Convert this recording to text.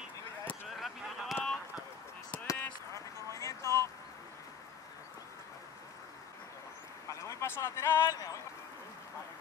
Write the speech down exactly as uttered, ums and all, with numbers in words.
Eso es, rápido, Joao. Eso es. Rápido movimiento. Vale, voy paso lateral. Venga, voy.